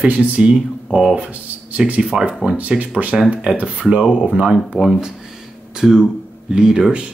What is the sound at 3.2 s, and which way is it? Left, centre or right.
Speech, centre.